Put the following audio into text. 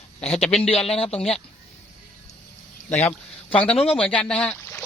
นะครับจะเป็นเดือนแล้วนะครับตรงเนี้ย นะครับ ฝั่งทางนู้นก็เหมือนกันนะฮะ